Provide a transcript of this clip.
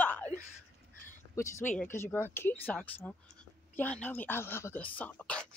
Which is weird because your girl keeps socks on. Y'all know me, I love a good sock.